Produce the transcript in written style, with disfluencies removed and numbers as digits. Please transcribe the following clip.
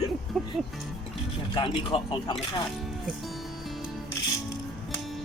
จากการวิเคราะห์ของธรรมชาติ